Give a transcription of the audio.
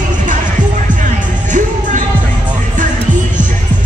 Four times, 2 rounds for each.